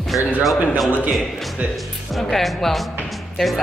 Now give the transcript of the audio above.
Curtains are open, don't look in. That's it. Okay, well, there's that.